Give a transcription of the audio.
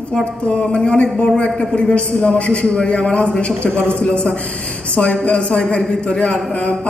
পড়তো, মানে অনেক বড় একটা পরিবার ছিল আমার শ্বশুরবাড়ি। আমার হাজবেন্ড সবচেয়ে বড় ছিল ছয় ভাইয়ের ভিতরে, আর